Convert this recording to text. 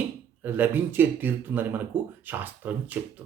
లభించే తీరుతుందని మనకు శాస్త్రం చెప్తుంది.